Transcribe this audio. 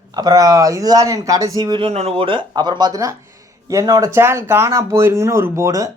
அப்புறம் இதுதான் என் கடைசி வீடியோன்னு ஒன்று போர்டு. அப்புறம் பார்த்தீங்கன்னா என்னோடய சேனல் காணா போயிருங்கன்னு ஒரு போர்டு.